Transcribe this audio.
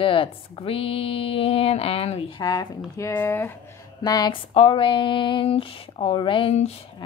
Good, green, and we have in here next orange, orange.